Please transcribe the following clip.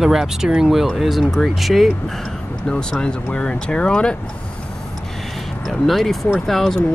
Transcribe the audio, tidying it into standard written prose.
The wrap steering wheel is in great shape with no signs of wear and tear on it. You have 94,000.